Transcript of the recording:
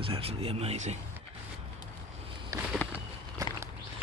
It's absolutely amazing.